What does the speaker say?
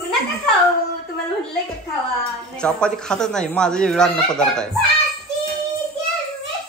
नका खाऊ, तुम्हाला म्हटलंय का खावा? नाही. चपाती खातच नाही, माझं वेगळा अन्न पदार्थ आहे.